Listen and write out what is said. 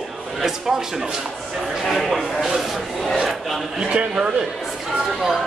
It's functional. You can't hurt it. It's comfortable.